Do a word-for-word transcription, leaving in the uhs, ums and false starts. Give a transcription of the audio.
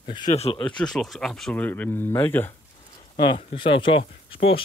It's just, it just looks absolutely mega. Ah, it's how tall. It's supposed